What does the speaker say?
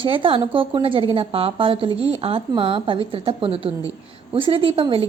చేత అనుకోకుండా జరిగిన పాపాలు తొలగి ఆత్మ పవిత్రత పొందుతుంది. ఉసిరి దీపం.